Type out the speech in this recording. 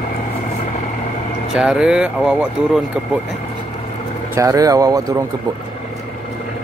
Cara awak-awak turun ke bot eh. Cara awak-awak turun ke bot.